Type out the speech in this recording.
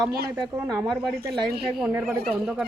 মনে হয়, তার কারণ আমার বাড়িতে লাইন থাকবে, অন্যের বাড়িতে অন্ধকার।